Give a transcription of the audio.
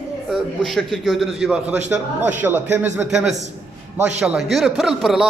Bu şekil gördüğünüz gibi arkadaşlar. Maşallah temiz mi temiz. Maşallah. Yürü pırıl pırıl.